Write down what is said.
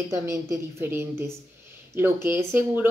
Completamente diferentes. Lo que es seguro.